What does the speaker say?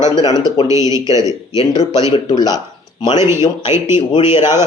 தொடர்ந்து நடந்து கொண்டே இருக்கிறது என்று பதிவிட்டுள்ளார். மனைவியும் ஐடி ஊழியராக.